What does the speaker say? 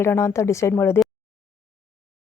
ಇಡೋಣ ಅಂತ ಡಿಸೈಡ್ ಮಾಡಿದ್ವಿ.